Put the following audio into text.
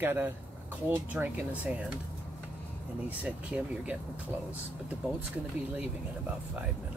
Got a cold drink in his hand, and he said, "Kim, you're getting close, but the boat's going to be leaving in about 5 minutes."